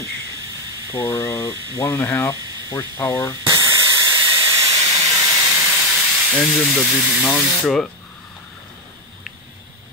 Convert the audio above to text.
For a 1.5 horsepower engine to be mounted to it.